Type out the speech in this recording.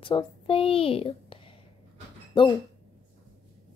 So failed. No.